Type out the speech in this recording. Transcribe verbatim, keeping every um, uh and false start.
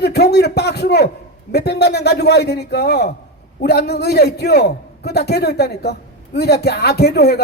종이를 박스로 몇백만 장 가지고 와야 되니까 우리 앉는 의자 있죠? 그거 다 개조했다니까. 의자 다 개조해가.